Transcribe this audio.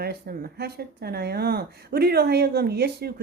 말씀하셨잖아요. 우리로 하여금 예수.